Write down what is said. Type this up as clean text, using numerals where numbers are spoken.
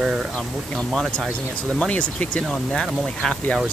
I'm working on monetizing it. So the money hasn't kicked in on that. I'm only half the hours.